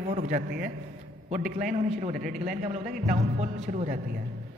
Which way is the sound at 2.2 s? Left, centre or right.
Centre.